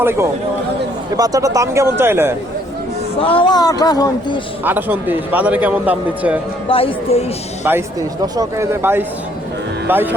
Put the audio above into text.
আলাইকুম। এই বাচ্চাটার দাম কেমন চাইলে? 28 29। 28 29। বাজারে কেমন দাম দিচ্ছে? 22 23। 22 23। দর্শক, এই যে 22।